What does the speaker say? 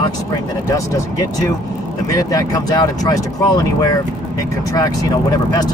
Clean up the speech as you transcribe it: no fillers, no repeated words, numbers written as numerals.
Spring that a dust doesn't get to. The minute that comes out and tries to crawl anywhere, it contracts, you know, whatever pesticide.